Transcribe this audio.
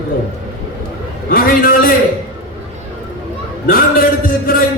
ஆகையினாலே நாங்கள் எடுத்திருக்கிற.